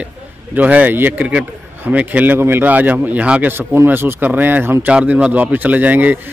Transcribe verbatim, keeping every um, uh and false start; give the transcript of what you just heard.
जो है ये क्रिकेट हमें खेलने को मिल रहा है। आज हम यहाँ के सुकून महसूस कर रहे हैं। हम चार दिन बाद वापस चले जाएंगे।